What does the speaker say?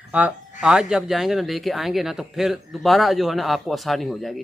आज जब जाएंगे ना, लेके आएंगे ना, तो फिर दोबारा जो है ना आपको आसानी हो जाएगी।